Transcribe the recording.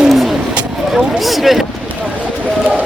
너무 싫어요.